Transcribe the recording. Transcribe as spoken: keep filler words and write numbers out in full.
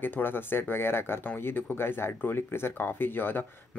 थोड़ा सा सेट वगैरह करता हूँ। ये देखो guys hydraulic pressure काफ़ी ज़्यादा।